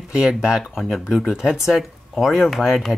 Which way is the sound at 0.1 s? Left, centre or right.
Centre.